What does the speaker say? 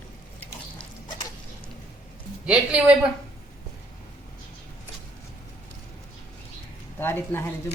જેટલી હોય પણ. તો આ રીતના હે ને જો.